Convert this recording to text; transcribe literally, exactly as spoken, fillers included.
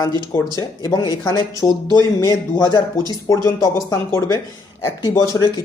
Transit করছে এবং এখানে চোদ্দোই মে দু হাজার পঁচিশ পর্যন্ত অবস্থান করবে। একটি বছরের।